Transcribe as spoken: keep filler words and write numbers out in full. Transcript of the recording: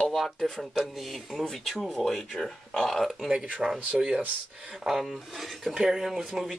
A lot different than the Movie two Voyager uh, Megatron. So yes, um, compare him with Movie